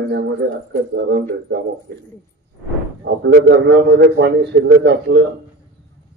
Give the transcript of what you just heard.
महिन्यामध्ये अख्खं धरण रिकामं होईल. आपल्या धरणामध्ये पाणी शिल्लक असलं.